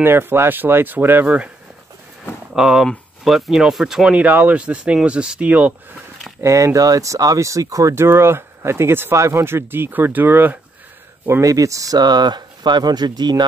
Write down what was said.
There, flashlights, whatever. But you know, for $20, this thing was a steal. And it's obviously Cordura. I think it's 500D Cordura, or maybe it's 500D.